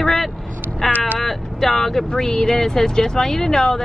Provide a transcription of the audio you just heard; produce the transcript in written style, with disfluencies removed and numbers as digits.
Dog breed, and it says, just want you to know that